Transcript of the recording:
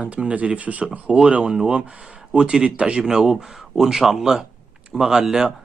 Netmenna ad tiri fessusen x wurawen-nwem, u tiri teɛjib-awem, u ncallah ma ɣa lla.